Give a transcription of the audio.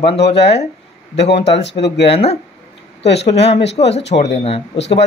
बंद हो जाए। देखो 39 पे रुक गया है ना, तो इसको जो है हमें इसको ऐसे छोड़ देना है। उसके बाद।